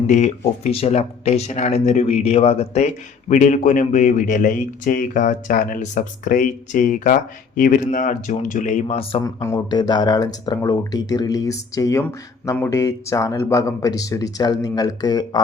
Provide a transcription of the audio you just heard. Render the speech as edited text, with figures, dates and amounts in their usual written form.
Official അപ്ഡേഷനാണെന്നൊരു video ഭാഗത്തെ. വീഡിയോയിൽ മുൻപ് വീഡിയോ ലൈക്ക് ചെയ്യുക, ചാനൽ സബ്സ്ക്രൈബ് ചെയ്യുക. ഈ വരുന്ന ജൂൺ ജൂലൈ മാസം അങ്ങോട്ട് ധാരാളം ചിത്രങ്ങൾ OTT release ചെയ്യും. നമ്മുടെ ചാനൽ ഭാഗം പരിശോധിച്ചാൽ നിങ്ങൾക്ക്.